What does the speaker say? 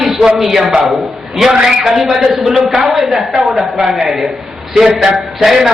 Suami yang baru, yang daripada sebelum kahwin dah tahu dah perangai dia. Saya.